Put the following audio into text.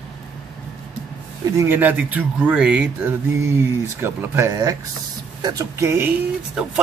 We didn't get nothing too great out of these couple of packs. That's okay. It's still fun.